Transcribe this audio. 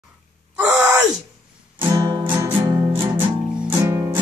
Ai!